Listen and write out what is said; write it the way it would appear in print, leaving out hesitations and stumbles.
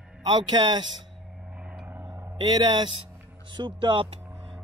Outcast 8S, souped up.